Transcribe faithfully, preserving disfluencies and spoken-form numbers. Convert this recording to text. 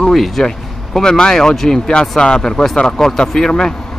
Luigi, come mai oggi in piazza per questa raccolta firme?